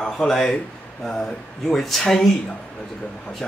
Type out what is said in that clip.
后来因为参与啊，那这个好像。